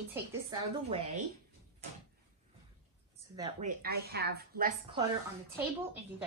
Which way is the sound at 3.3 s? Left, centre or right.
Centre.